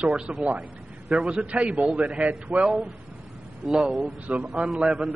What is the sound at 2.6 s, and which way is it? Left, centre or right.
Speech, centre.